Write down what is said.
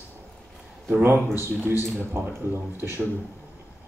The rum was reducing in the pot along with the sugar.